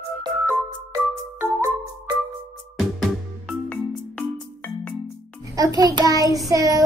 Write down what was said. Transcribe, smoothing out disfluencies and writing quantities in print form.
Okay guys, so